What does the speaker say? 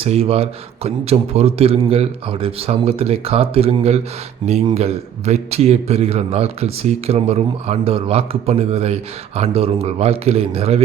செய்வார். கொஞ்சம் பொறுத்திருங்கள், அவருடைய சமூகத்திலே காத்திருங்கள். நீங்கள் வெற்றியை பெறுகிற நாட்கள் சீக்கிரம் வரும். ஆண்டவர் வாக்கு பண்ணினதை ஆண்டவர் உங்கள் வாழ்க்கையிலே நிறைவே.